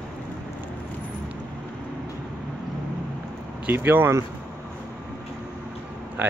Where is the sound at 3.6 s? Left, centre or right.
Right.